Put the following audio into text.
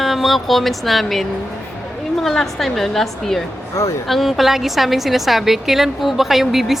Mga comments namin, yung mga last time na, last year. Oh, yeah. Ang palagi sa amin sinasabi, kailan po ba kayong bibisita?